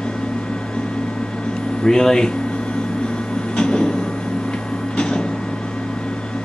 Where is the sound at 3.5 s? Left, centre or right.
Left.